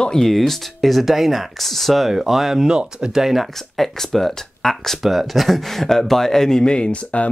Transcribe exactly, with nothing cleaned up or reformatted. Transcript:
Not used is a Dane axe, so I am not a Dane axe expert, expert uh, by any means. Um,